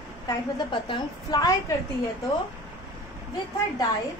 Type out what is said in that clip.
Kite मतलब पतंग, fly करती है तो with a dive.